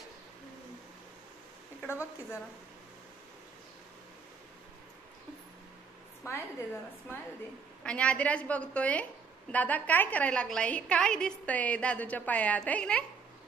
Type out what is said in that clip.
इकडं बघ की जरा, स्माइल दे जरा, स्माइल दे. आणि आदिराज बघतोय दादा काय करायला लागलाय, हे काय दिसतंय दादूच्या पायात, आहे की नाही?